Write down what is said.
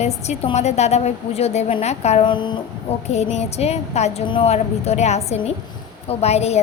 এসেছি। তোমাদের দাদাভাই পুজো দেবে না, কারণ ও খেয়ে নিয়েছে, তার জন্য আর ভিতরে আসেনি, ও বাইরেই।